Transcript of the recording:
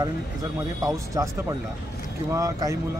कारण जर मध्ये पाऊस जास्त पडला किंवा काही मुलं.